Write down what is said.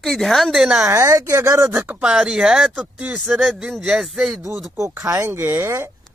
कि ध्यान देना है कि अगर अधकपारी है तो तीसरे दिन जैसे ही दूध को खाएंगे।